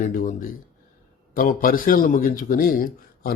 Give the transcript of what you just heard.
నిండి ఉంది. తమ పరిశీలన ముగించుకుని ఆ.